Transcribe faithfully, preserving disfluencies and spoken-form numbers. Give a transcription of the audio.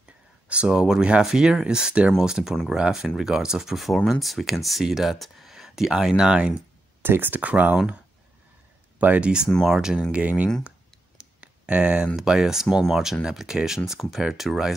So what we have here is their most important graph in regards of performance. We can see that the i nine takes the crown by a decent margin in gaming and by a small margin in applications compared to Ryzen.